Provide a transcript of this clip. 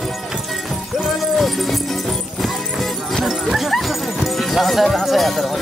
Langsai, langsai.